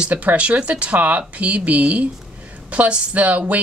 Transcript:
The pressure at the top, PB, plus the weight.